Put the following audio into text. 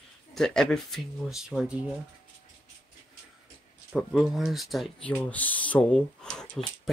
That everything was your idea, but realize that your soul was.